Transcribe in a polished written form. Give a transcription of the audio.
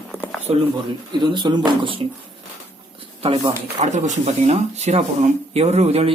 சொல்லும் பொருள். இது வந்து சொல்லும் பொருள் கொஸ்டின் தலைப்பாகை. அடுத்த கொஸ்டின் பார்த்தீங்கன்னா சீறாப்புராணம் எவருடைய